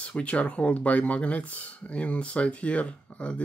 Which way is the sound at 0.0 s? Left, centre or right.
Left.